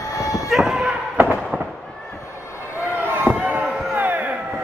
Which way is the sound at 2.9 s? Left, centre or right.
Right.